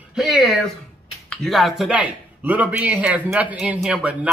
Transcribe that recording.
He is, you guys, today, Little Bean has nothing in him but